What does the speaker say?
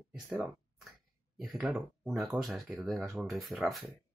Esteban. Y es que claro, una cosa es que tú tengas un rifirrafe.